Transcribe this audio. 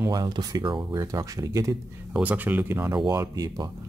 While to figure out where to actually get it. I was actually looking on the wallpaper.